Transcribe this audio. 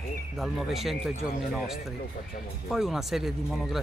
dal Novecento ai giorni nostri. Poi una serie di monografie.